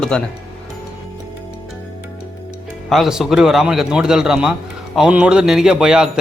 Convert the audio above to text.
ಬಿಡ್ತಾನೆ. ಆಗ ಸುಗ್ರೀವ ರಾಮನಿಗೆ, ನೋಡಿದಲ್ ರಾಮ, ಅವ್ನು ನೋಡಿದ್ರೆ ನಿನಗೆ ಭಯ ಆಗ್ತಾ.